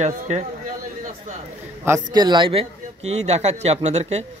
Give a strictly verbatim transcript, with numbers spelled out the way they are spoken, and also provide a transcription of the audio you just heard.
আজকে আজকে লাইভে কি দেখাচ্ছি আপনাদেরকে।